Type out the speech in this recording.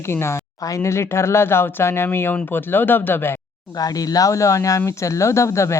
की नाही. फायनली ठरला जावचा आणि आम्ही येऊन पोचलो धबधब्यात. गाडी लावलो आणि आम्ही चाललो धबधब्यात.